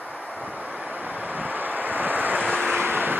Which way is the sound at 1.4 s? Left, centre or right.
Right.